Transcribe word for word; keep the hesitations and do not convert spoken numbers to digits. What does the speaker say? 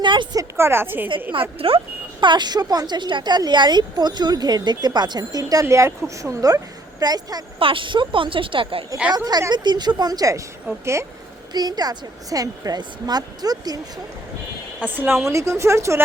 Set করা আছে, এই যে মাত্র পাঁচশো পঞ্চাশ টাকা। লেয়ারই প্রচুর ঘের দেখতে পাচ্ছেন, তিনটা লেয়ার খুব সুন্দর। প্রাইস থাক পাঁচশো পঞ্চাশ টাকায়। এটাও থাকবে তিনশো পঞ্চাশ। ওকে, প্রিন্ট আছে, সেম প্রাইস মাত্র তিনশো। আসসালামু আলাইকুম স্যার, চলে।